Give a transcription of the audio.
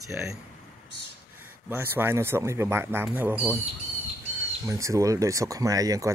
ចែបាទស្វាយនៅស្រុកនេះពិបាកដាំណាបងប្អូនមិនស្រួលដូចស្រុកខ្មែរយើងគាត់។